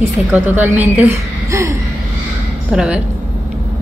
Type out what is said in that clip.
Y secó totalmente. Para ver.